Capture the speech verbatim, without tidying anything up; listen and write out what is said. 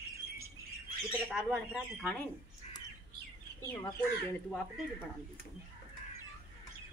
इतना आलू वाले पराठे खाने नहीं, इन्नू मैं कोनी देने, तू आप दे जो बनांदी तू।